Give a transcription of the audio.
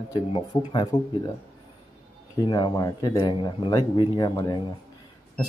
Chừng 1 phút 2 phút gì đó. Khi nào mà cái đèn nè, mình lấy cục pin ra mà đèn nè nó.